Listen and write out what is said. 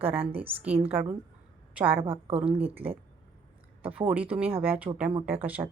करांदे स्किन काढून 4 भाग करून घेतलेत. तर फोडी तुम्ही हव्या छोट्या मोठ्या कशा.